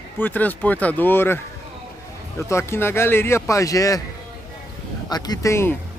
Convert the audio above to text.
Por transportadora. Eu tô aqui na Galeria Pagé. Aqui tem